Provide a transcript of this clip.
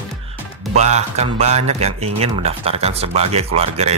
Bahkan banyak yang ingin mendaftarkan sebagai keluarga.